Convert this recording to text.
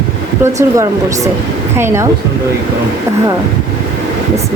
প্রচুর গরম পড়ছে, খাই নাও। হ্যাঁ।